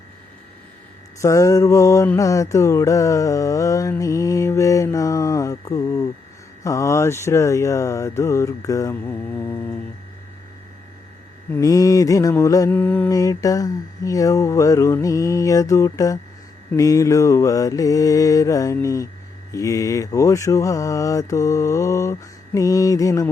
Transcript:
సర్వోన్నతుడా, నీవే నాకు ఆశ్రయ దుర్గము. నీ దినములన్నిట ఎవ్వరు నీ ఎదుట నిలువలేరని యెహోషువతో నీ దినము.